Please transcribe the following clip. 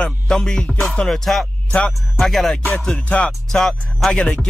Don't be on the top, top. I gotta get to the top, top. I gotta get.